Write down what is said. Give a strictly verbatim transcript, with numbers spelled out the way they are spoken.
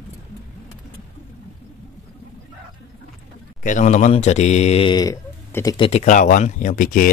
Oke teman-teman, jadi titik-titik rawan yang bikin.